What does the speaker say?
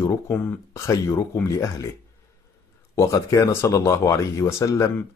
خيركم خيركم لأهله. وقد كان صلى الله عليه وسلم.